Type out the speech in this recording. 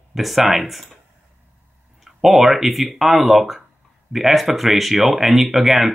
the sides. Or if you unlock the aspect ratio and you again